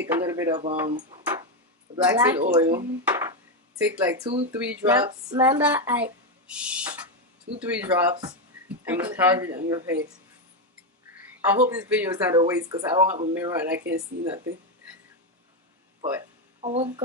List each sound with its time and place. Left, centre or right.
0.1 s speech: centre
11.1 s speech: centre
13.7 s speech: right
16.6 s speech: centre